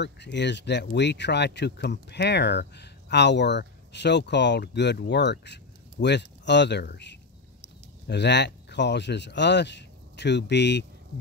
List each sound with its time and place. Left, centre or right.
0.0 s speech: left